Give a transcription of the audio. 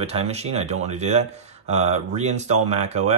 A time machine, I don't want to do that. Reinstall Mac OS.